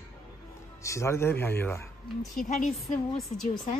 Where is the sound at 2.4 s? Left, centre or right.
Left.